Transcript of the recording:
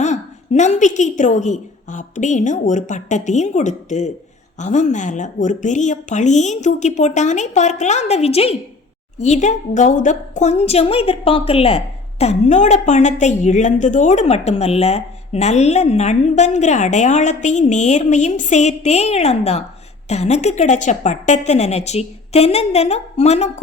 நம்பிக்கை துரோகி அப்படின்னு ஒரு பட்டத்தையும் கொடுத்து அவன் மேல ஒரு பெரிய பழியையும் தூக்கி போட்டானே பார்க்கலாம் அந்த விஜய். இதை கௌதம் கொஞ்சமும் எதிர்பார்க்கல. தன்னோட பணத்தை இழந்ததோடு மட்டுமல்ல, நல்ல நண்பன்கிற அடையாளத்தையும் நேர்மையும் சேர்த்தே இழந்தான். தனக்கு கிடைச்ச பட்டத்தை நினைச்சு தினம் தினம் மனம்.